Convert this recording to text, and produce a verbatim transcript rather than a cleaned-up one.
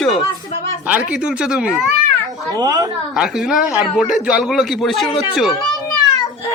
আর কি তুলছো তুমি? আর কিছু না? আর বোটের জলগুলো কি পরিষ্কার করছো?